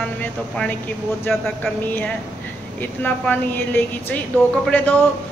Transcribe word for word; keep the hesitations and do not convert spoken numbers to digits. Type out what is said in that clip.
में तो पानी की बहुत ज़्यादा कमी है, इतना पानी ये लेगी चाहिए। दो कपड़े दो।